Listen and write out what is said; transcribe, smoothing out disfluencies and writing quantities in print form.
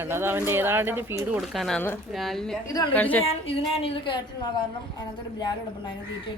അത് അവന്റെ ഏതാണ്ടിന് ഫീഡ് കൊടുക്കാനാണ്. ഇതിനെ ഞാൻ ഇത് കയറ്റുന്ന കാരണം അതിനകത്തൊരു ബ്രാൽ കിടപ്പുണ്ട്, അതിനെ തീറ്റ.